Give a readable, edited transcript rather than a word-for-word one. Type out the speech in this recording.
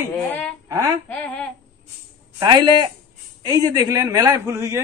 হ্যাঁ? হ্যাঁ, হ্যাঁ। তাইলে এই যে দেখলেন মেলায় ফুল হই গেল।